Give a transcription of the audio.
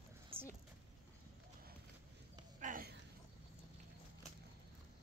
Sí.